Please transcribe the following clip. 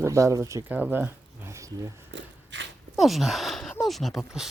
Bardzo ciekawe. Właśnie. Można po prostu.